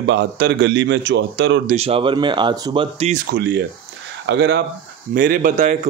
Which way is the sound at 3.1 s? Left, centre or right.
Right.